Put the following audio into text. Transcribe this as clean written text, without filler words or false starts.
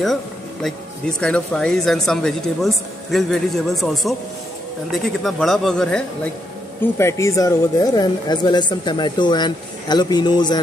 Like these kind of fries and some vegetables, grilled vegetables also. And देखिए कितना बड़ा burger है, like two patties are over there and as well as some tomato and jalapenos.